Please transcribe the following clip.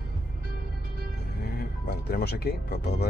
Bueno, tenemos aquí, para poder.